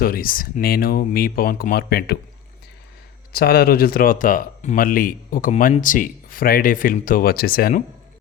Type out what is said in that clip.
Stories. నేను మీ పవన్ కుమార్ పెంటు. చాలా రోజుల తర్వాత మళ్ళీ ఒక మంచి ఫ్రైడే ఫిల్మ్తో వచ్చేసాను.